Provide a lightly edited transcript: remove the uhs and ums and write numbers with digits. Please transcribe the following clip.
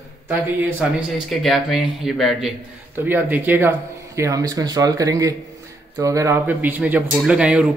ताकि ये आसानी से इसके गैप में ये बैठ जाए। तो अभी आप देखिएगा कि हम इसको इंस्टॉल करेंगे। तो अगर आपके बीच में जब हुड लगाएं और।